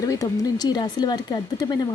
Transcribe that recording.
29 నుంచి ఈ రాశుల వారికి అద్భుతమైన.